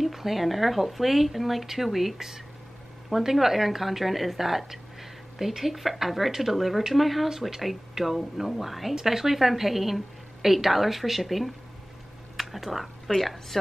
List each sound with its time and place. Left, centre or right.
0.0 s a woman's voice: centre
8.0 s speech: centre
8.4 s a woman's voice: centre